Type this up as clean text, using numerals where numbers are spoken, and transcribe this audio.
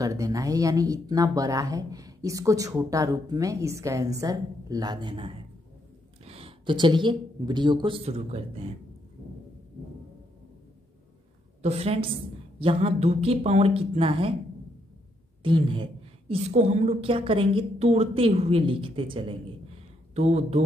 कर देना है, यानी इतना बड़ा है इसको छोटा रूप में इसका आंसर ला देना है। तो चलिए वीडियो को शुरू करते हैं। तो फ्रेंड्स यहाँ 2 के पावर कितना है, 3 है। इसको हम लोग क्या करेंगे, तोड़ते हुए लिखते चलेंगे। तो 2।